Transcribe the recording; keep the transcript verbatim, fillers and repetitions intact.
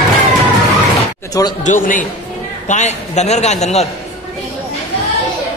तो छोड़ो, जोक नहीं। कहाँ है धनगर? कहाँ है धनगर?